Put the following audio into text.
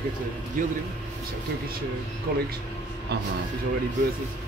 Get Yildirim, he's our Turkish colleagues. He's already berthed.